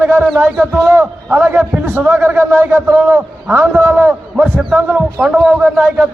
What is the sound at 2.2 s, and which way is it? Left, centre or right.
A man's voice, right.